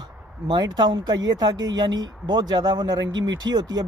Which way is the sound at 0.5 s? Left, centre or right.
Right.